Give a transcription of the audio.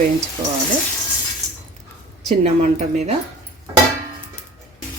వేయించుకోవాలి చిన్న మంట మీద.